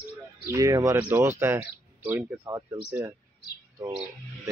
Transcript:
ये हमारे दोस्त हैं, तो इनके साथ चलते हैं। तो।